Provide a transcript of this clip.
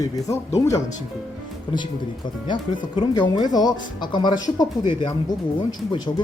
비해서 너무 작은 친구, 그런 친구들이 있거든요. 그래서 그런 경우에서 아까 말한 슈퍼푸드에 대한 부분 충분히 적용.